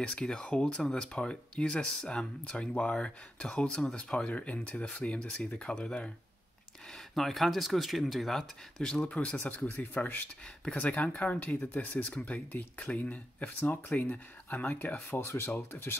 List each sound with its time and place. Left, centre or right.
0.0 s speech: centre
7.2 s speech: centre
9.0 s speech: left
10.6 s speech: centre; by 16.0 s left